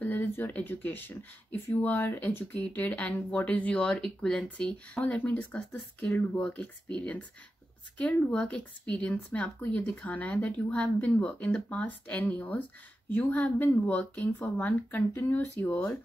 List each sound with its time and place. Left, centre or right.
0.0 s speech: left